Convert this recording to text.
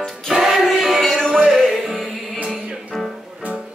Carry it away.